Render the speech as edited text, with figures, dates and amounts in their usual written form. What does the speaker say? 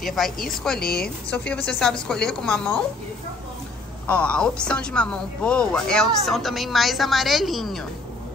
Vai escolher. Sofia, você sabe escolher com mamão? Ó, a opção de mamão boa é a opção também mais amarelinho.